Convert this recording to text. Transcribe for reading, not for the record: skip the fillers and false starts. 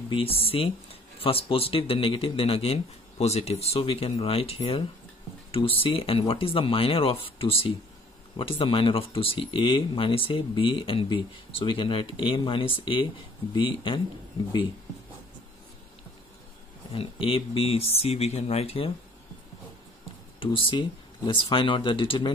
B, C, first positive, then negative, then again positive. So we can write here 2c, and what is the minor of 2c? What is the minor of 2c? A minus A, B and B. So we can write A minus A, B and B. And A, B, C we can write here 2c. Let's find out the determinant.